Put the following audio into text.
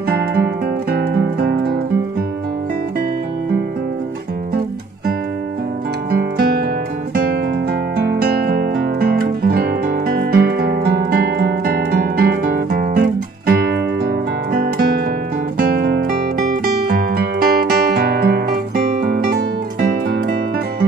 (no speech)